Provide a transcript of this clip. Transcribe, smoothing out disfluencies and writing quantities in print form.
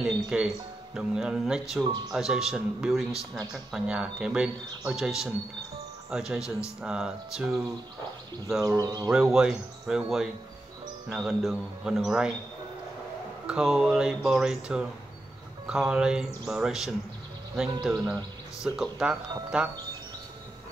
Liền kề, đồng nghĩa là next to. Adjacent buildings là các tòa nhà kế bên. Adjacent to the railway, railway là gần đường ray. Collaborator, collaboration, danh từ là sự cộng tác, hợp tác.